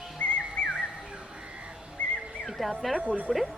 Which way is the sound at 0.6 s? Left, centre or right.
Left.